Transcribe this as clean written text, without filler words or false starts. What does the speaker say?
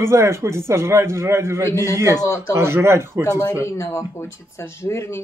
Знаешь, хочется жрать, жрать, жрать, не есть, а жрать хочется. Калорийного хочется, жирненького.